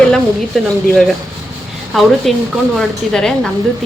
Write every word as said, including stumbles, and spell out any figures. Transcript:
ಎಲ್ಲ ಮುಗೀತು ನಮ್ದು. ಇವಾಗ ಅವರು ತಿನ್ಕೊಂಡು ಹೊರಡ್ತಿದ್ದಾರೆ, ನಮ್ಮದು.